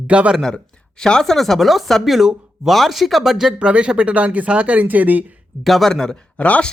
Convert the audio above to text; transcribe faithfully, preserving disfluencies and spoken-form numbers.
Governor. శాసనసభలో సభ్యులు వార్షిక బడ్జెట్ ప్రవేశపెట్టడానికి సహకరించేది గవర్నర్. రాష్ట్ర.